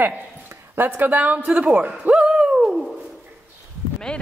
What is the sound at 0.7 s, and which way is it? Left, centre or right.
Speech, right.